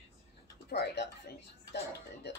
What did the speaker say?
We probably got finished done with the